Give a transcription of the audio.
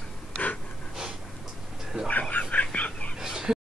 Turn it off.